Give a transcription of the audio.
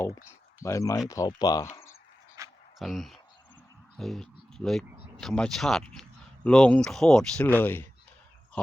ใบไม้เผาป่า กัน เลยธรรมชาติ ลงโทษเสียเลย